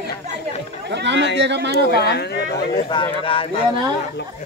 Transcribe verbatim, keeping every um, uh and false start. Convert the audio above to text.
ครับน้ำเดียครับไม้มาสาม เดียนะ